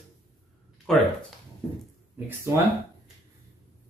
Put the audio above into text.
Correct. Next one.